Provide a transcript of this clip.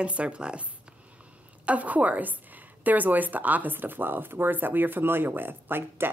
And surplus. Of course, there is always the opposite of wealth, words that we are familiar with, like debt.